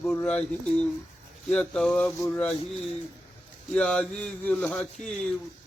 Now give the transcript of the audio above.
রাহিম, ইয়া তাওয়াবুর রাহিম, ইয়া Azizul হাকিম।